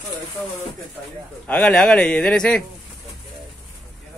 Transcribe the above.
Hágale, hágale, DLC.